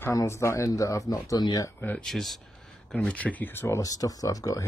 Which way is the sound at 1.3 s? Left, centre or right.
Left.